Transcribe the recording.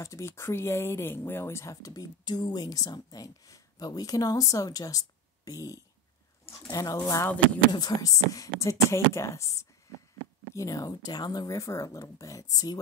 To be creating. We always have to be doing something. But we can also just be and allow the universe to take us, down the river a little bit, see